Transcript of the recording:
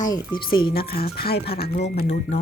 ยิปซีนะคะไพ่พลังโลกมนุษย์เนาะ